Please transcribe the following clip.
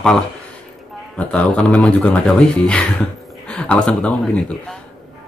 Apalah, nggak tahu, karena memang juga nggak ada wifi. Alasan pertama mungkin itu.